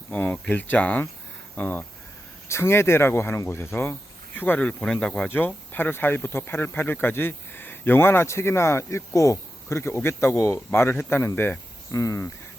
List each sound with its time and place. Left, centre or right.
0.1 s speech: left
2.5 s speech: left
4.9 s speech: centre
5.7 s speech: left
11.9 s speech: left